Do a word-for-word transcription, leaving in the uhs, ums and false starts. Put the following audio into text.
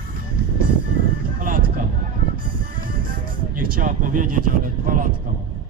Dwa latka ma. Nie chciała powiedzieć, ale dwa latka ma.